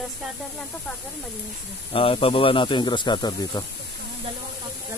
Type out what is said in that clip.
Grass cutter lang to, pero malinis na. Ipababa natin yung grass cutter dito. Dalawang.